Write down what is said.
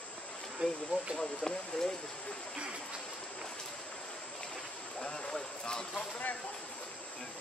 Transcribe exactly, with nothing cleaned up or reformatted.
ពេលមកទៅឲ្យទៅនេះលេ។